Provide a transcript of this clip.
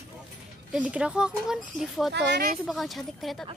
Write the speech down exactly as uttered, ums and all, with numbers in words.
Dan dikira aku aku kan di fotonya itu bakal cantik, ternyata.